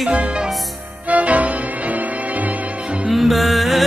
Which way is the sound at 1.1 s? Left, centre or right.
Right.